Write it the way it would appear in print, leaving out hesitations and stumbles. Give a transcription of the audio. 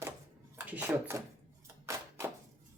Чи що це?